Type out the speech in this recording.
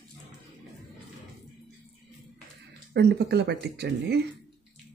రెండు పక్కల పట్టించండి.